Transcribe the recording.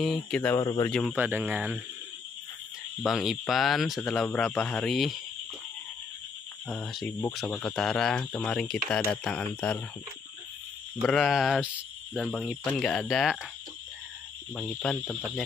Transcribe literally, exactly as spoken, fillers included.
Kita baru berjumpa dengan Bang Ipan setelah beberapa hari uh, sibuk sahabat Kaltara. Kemarin kita datang antar beras dan Bang Ipan gak ada. Bang Ipan tempatnya.